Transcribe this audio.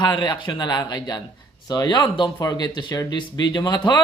Reaction na lang kayo dyan. So yon, don't forget to share this video, mga tol.